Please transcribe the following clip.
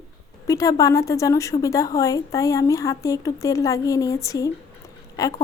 পিঠা বানাতে যেন সুবিধা হয় তাই আমি হাতে একটু তেল লাগিয়ে নিয়েছি। এখন।